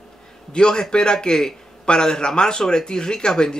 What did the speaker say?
Dios espera que para derramar sobre ti ricas bendiciones.